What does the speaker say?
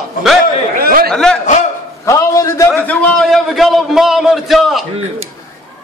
خالد دق ثوايا بقلب ما مرتاح.